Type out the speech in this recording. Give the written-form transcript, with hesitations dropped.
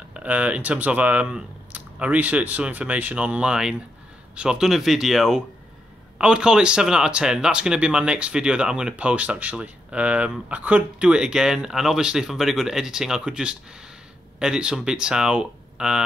In terms of, I researched some information online, so I've done a video. I would call it 7 out of 10. That's going to be my next video that I'm going to post, actually. I could do it again, and obviously if I'm very good at editing, I could just edit some bits out.